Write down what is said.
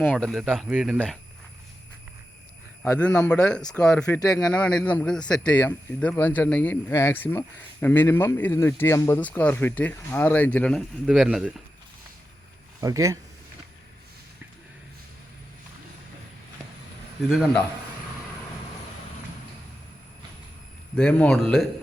Model കേട്ടോ വീടിന്റെ. അത് നമ്മുടെ സ്ക്വയർ ഫീറ്റ് എങ്ങനെ വേണമെങ്കിലും നമുക്ക് സെറ്റ് ചെയ്യാം. ഇത് വെച്ചിട്ടുണ്ടെങ്കിൽ maximum minimum 250 square feet ആ റേഞ്ചിലാണ് ഇത് വരുന്നത്. ഓക്കെ, ഇത് കണ്ടോ, ഇതേ മോഡല്.